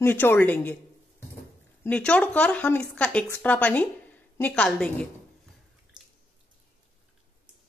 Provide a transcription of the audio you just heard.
निचोड़ लेंगे। निचोड़ कर हम इसका एक्स्ट्रा पानी निकाल देंगे।